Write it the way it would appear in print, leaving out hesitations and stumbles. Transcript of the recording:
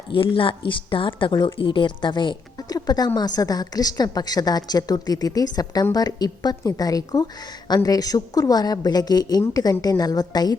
ಎಲ್ಲ ಇಷ್ಟಾರ್ಥಗಳು ಈಡೇರ್ತವೆ. ಭಾದ್ರಪದ ಮಾಸದ ಕೃಷ್ಣ ಪಕ್ಷದ ಚತುರ್ಥಿ ತಿಥಿ ಸೆಪ್ಟೆಂಬರ್ 20ನೇ ತಾರೀಕು, ಅಂದರೆ ಶುಕ್ರವಾರ ಬೆಳಗ್ಗೆ 8:45.